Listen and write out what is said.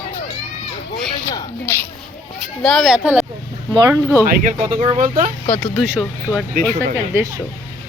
না, ব্যথা লাগে মরণ গো। সাইকেল কত করে বলতো? কত? 200। 150 টাকা। 150।